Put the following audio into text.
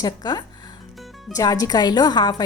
చెక్క, జాజికాయలో హాఫ్.